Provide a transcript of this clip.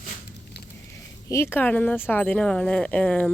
ഈ കാണുന്ന സാധനമാണ്.